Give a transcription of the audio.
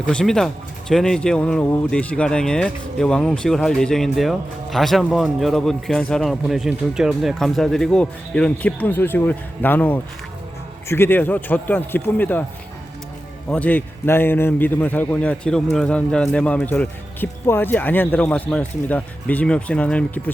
것입니다. 저희는 이제 오늘 오후 4시가량에 완공식을 할 예정인데요. 다시 한번 여러분 귀한 사랑을 보내주신 동자 여러분들 감사드리고 이런 기쁜 소식을 나눠 주게 되어서 저 또한 기쁩니다. 오직 나의 의는 믿음을 살고냐 뒤로 물러서는 자는 내 마음이 저를 기뻐하지 아니한다라고 말씀하셨습니다. 믿음이 없이는 하나님을 기쁘.